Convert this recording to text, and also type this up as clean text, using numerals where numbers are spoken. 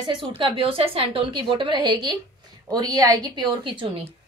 ऐसे सूट का ब्योस है, सेंटोन की बॉटम रहेगी और ये आएगी प्योर की चुन्नी।